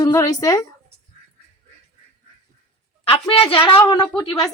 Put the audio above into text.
সুন্দর হইছে। আপনারা যারা এখনো পুঁটি মাছ।